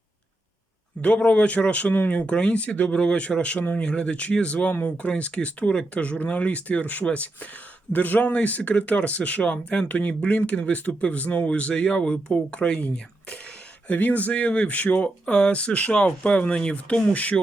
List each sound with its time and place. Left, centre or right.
1.0 s speech: left
13.8 s speech: left
15.3 s speech: left